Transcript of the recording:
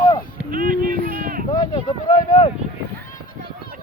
Саня, забирай м'яч!